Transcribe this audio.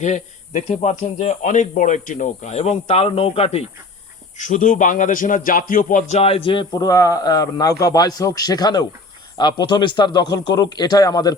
দেখতে পাচ্ছেন যে অনেক বড় একটি নৌকা এবং তার নৌকাটি শুধু বাংলাদেশে না, জাতীয় পর্যায়ে যে পুরো নৌকা বাইচ হোক সেখানেও প্রথম স্থান দখল করুক, এটাই আমাদের।